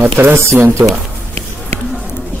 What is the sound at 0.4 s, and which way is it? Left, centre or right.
Speech, right.